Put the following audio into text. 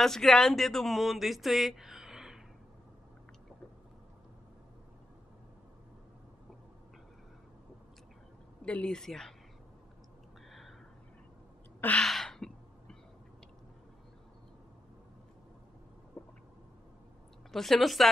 Mais grande do mundo. Isto é delícia. Ah. Você não sabe.